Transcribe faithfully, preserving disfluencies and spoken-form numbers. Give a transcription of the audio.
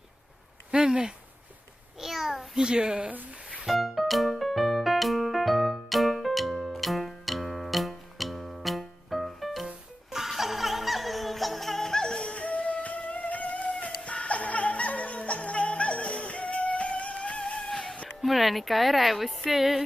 Memme. Jaa. Jaa. Mul on ikka ärevus sees.